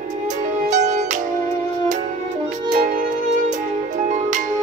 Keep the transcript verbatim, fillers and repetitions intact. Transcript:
(no speech)